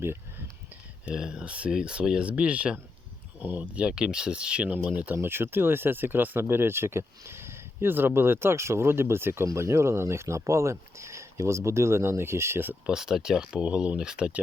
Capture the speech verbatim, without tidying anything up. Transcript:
Е, сві- своє збіжжя. От, якимось чином вони там очутилися, ці красноберетчики. І зробили так, що вроде би ці комбайнери на них напали і возбудили на них іще по статтях, по уголовних статтях.